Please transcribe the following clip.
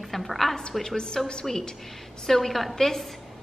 Some for us, which was so sweet. So we got this.